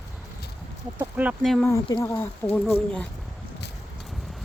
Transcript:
Natuklap na yung mga pinakapuno niya.